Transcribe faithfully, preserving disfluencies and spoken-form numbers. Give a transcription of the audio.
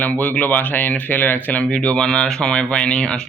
বইগুলো বাসায় এনে ফেলে রাখছিলাম, ভিডিও বানানোর সময় পাইনি। আসলে।